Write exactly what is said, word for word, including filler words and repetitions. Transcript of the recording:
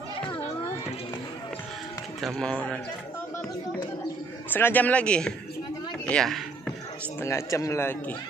Kita mau setengah jam lagi. Iya, setengah jam lagi.